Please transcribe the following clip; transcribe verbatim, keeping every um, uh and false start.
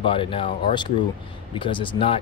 About it now, our screw, because it's not.